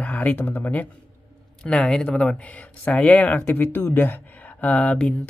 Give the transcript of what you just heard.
hari teman-teman ya. Nah ini teman-teman, saya yang aktif itu udah bintang.